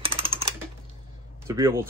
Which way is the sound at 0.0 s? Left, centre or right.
Centre.